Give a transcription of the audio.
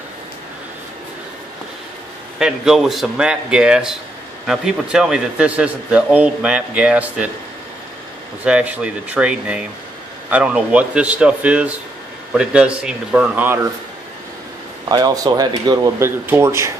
Had to go with some MAPP gas. Now people tell me that this isn't the old MAPP gas that was actually the trade name. I don't know what this stuff is, but it does seem to burn hotter. I also had to go to a bigger torch.